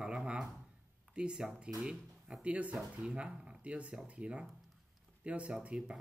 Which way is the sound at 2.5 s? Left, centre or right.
Right.